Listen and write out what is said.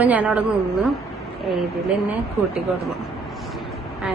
ഞാനവിടെ നിന്ന് 7 എന്നെ കൂട്ടിക്കൊടുന്നു.